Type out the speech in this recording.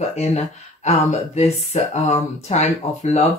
In this time of love.